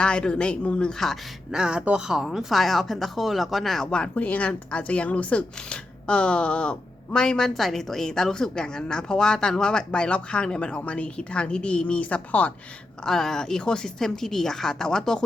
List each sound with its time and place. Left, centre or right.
0.0 s a woman's voice: centre
0.9 s speech: centre
1.5 s speech: centre
4.1 s a woman's voice: left
13.1 s speech: centre